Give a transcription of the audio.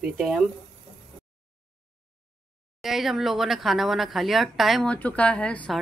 पीते हैं हम। गाइस हम लोगों ने खाना वाना खा लिया और टाइम हो चुका है।